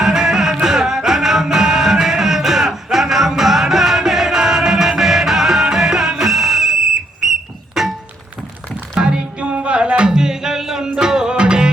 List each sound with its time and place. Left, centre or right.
0.0 s music: centre
7.8 s thunk: centre
9.0 s music: right